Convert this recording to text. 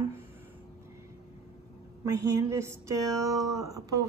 My hand is still up over.